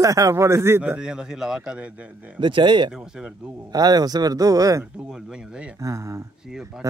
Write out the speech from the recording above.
La pobrecita. No estoy diciendo así la vaca de Chaía. De José Verdugo. Ah, de José Verdugo, Verdugo es el dueño de ella. Ajá. Sí, vaca.